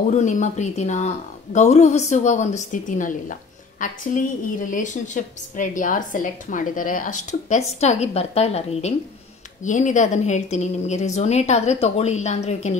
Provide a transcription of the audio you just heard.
ಅವರು ನಿಮ್ಮ ಪ್ರೀತಿನ ಗೌರವಿಸುವ ಒಂದು ಸ್ಥಿತಿನಲ್ಲಿಲ್ಲ. ಆ್ಯಕ್ಚುಲಿ ಈ ರಿಲೇಷನ್ಶಿಪ್ ಸ್ಪ್ರೆಡ್ ಯಾರು ಸೆಲೆಕ್ಟ್ ಮಾಡಿದ್ದಾರೆ ಅಷ್ಟು ಬೆಸ್ಟಾಗಿ ಬರ್ತಾ ಇಲ್ಲ ರೀಡಿಂಗ್. ಏನಿದೆ ಅದನ್ನು ಹೇಳ್ತೀನಿ ನಿಮಗೆ. ರಿಸೋನೇಟ್ ಆದರೆ ತೊಗೊಳ್ಳಿ, ಇಲ್ಲ ಅಂದರೆ you can.